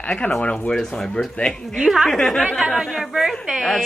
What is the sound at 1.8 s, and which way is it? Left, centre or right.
A woman's voice, centre.